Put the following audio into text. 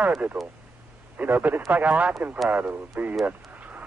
Paradiddle, you know, but it's like a Latin paradiddle. Be.